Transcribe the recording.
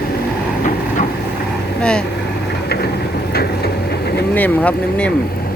นี่ นิ่มๆครับ นิ่มๆ